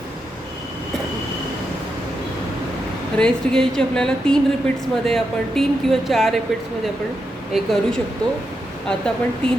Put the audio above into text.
Rest घ्यायची आपल्याला. 3 रिपीट्समध्ये आपण 3 किंवा 4 रिपीट्समध्ये आपण हे करू शकतो. आता आपण 3.